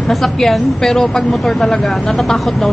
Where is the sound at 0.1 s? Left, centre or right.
Centre.